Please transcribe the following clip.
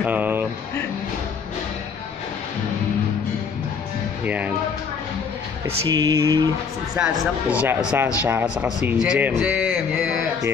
Oo. Yan. Si Zaza po. Sasha, saka si Jem. Jem, yes.